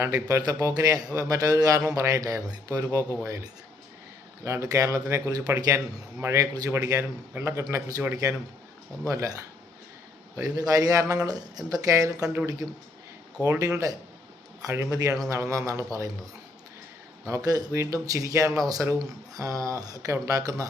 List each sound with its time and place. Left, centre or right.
0.0 s a man's voice: right
4.4 s a man's voice: right
7.7 s a man's voice: right
13.6 s a man's voice: right
17.2 s a man's voice: right